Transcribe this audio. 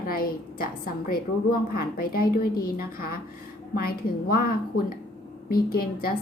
อะไรจะสำเร็จรุ่ร่วงผ่านไปได้ด้วยดีนะคะ หมายถึงว่าคุณ มีเกณฑ์จะ